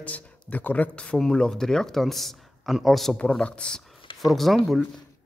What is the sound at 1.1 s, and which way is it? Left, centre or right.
Speech, centre.